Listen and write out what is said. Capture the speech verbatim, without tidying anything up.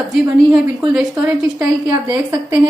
सब्जी बनी है, बिल्कुल रेस्टोरेंट स्टाइल की, आप देख सकते हैं।